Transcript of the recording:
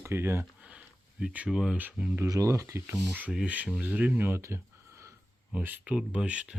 Я відчуваю, що він дуже легкий, тому що є з чим зрівнювати. Ось тут, бачите.